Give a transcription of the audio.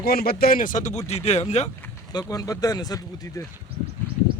ભગવાન બધાને સદબુદ્ધિ દે, સમજ્યા? ભગવાન બધાને સદબુદ્ધિ દે.